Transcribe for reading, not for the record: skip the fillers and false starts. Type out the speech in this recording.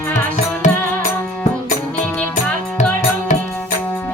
শোনা, বহুদিন ভাব তরঙ্গে।